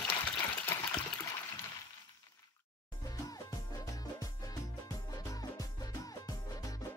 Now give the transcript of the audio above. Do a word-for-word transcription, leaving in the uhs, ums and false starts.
(no speech)